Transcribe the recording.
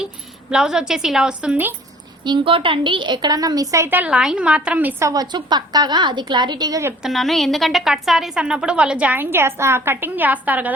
Blouse వచ్చేసి ఇలా వస్తుంది. ఇంకోటండి, ఎక్కడన్నా మిస్ అయితే లైన్ మాత్రం మిస్ అవ్వచ్చు పక్కాగా, అది క్లారిటీగా చెప్తున్నాను. ఎందుకంటే కట్ సారీస్ అన్నప్పుడు వాళ్ళు జాయిన్ చేస్తా కటింగ్ చేస్తారు కదా.